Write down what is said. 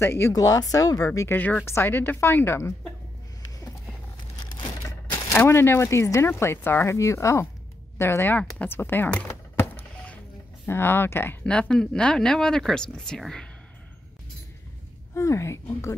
that you gloss over because you're excited to find them. I want to know what these dinner plates are. Have you? Oh, there they are. That's what they are. Okay, nothing, no other Christmas here. All right, we'll go